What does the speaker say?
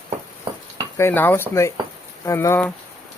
काही नावच नाही. अन.